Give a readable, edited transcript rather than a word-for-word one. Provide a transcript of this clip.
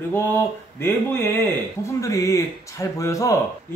그리고 내부에 부품들이 잘 보여서.